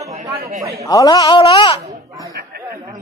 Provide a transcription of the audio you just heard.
เอาละ เอาละ